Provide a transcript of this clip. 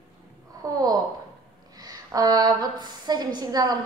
Хоп. Вот с этим сигналом.